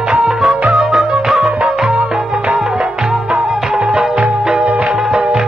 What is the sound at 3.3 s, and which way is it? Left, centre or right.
Music, right.